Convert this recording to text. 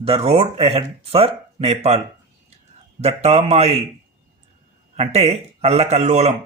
The road ahead for Nepal. The turmoil అంటే అల్లకల్లోలం.